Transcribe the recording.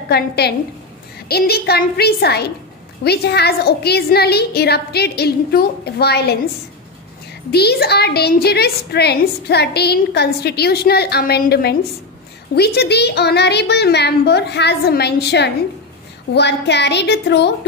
Content in the countryside, which has occasionally erupted into violence. These are dangerous trends. Certain constitutional amendments, which the honorable member has mentioned, were carried through.